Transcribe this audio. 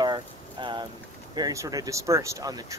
Are very sort of dispersed on the tree.